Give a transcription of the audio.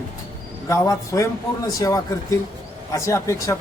गावात स्वयंपूर्ण सेवा करतील अशी अपेक्षा.